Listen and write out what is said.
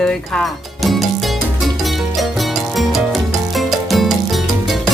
เลยค่ะ